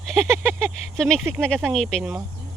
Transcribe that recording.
Sumiksik na ka sa ngipin mo.